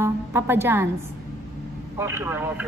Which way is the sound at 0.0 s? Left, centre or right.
Centre.